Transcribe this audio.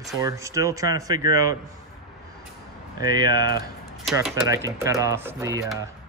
For still trying to figure out a truck that I can cut off the